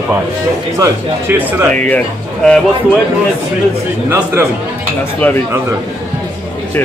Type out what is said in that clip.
So, cheers to that. There you go. What's the word? Na zdraví. Na zdraví. Na zdraví. Cheers.